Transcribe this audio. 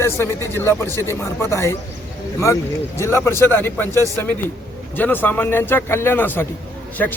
समिती जिल्हा परिषदेमार्फत आहे. मग जिल्हा परिषद आणि पंचायत समिती जनसामान्यांच्या कल्याणासाठी.